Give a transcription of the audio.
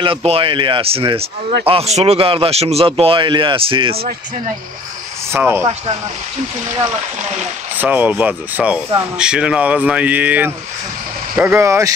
Elə dua eləyərsiniz. Ağsulu qardaşımıza dua eləyərsiniz. Allah kömək eləsin. Sağ ol. Başlarına kim kömək Allah kömək eləsin. Sağ ol bacı, sağ ol. Sağ ol. Şirin ağızla yiyin. Qaqaş.